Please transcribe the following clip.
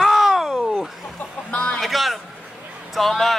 Oh! Mine. I got him. It's all mine.